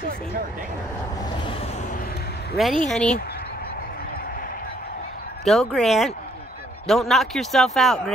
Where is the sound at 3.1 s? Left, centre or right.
Left.